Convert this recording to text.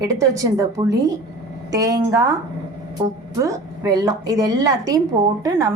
எடுத்து வச்சிருந்த புளி, தேங்காய், உப்பு, வெல்லம் இது எல்லாத்தையும் போட்டு நம்ம.